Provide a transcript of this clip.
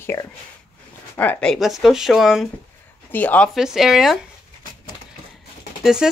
Here. All right, babe, let's go show them the office area. This is